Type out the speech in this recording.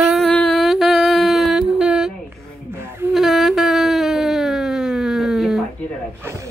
Say during that if I did it, I can't.